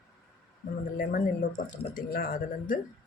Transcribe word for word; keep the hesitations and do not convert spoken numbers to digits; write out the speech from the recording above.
நம்ம இந்த lemon yellow பார்த்தோம் பார்த்தீங்களா, அதுலேருந்து.